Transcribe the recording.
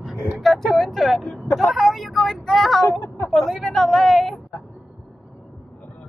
Got too into it. So how are you going down? We're leaving LA.